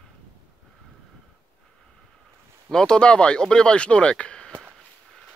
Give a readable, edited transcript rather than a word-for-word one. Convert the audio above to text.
No to dawaj, obrywaj sznurek.